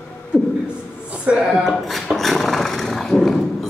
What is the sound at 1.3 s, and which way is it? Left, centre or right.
Speech, centre.